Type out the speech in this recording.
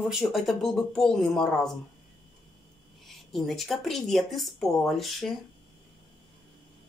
Вообще, это был бы полный маразм. Инночка, привет из Польши.